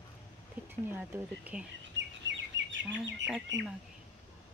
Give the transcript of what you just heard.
페투니아도 이렇게 깔끔하게.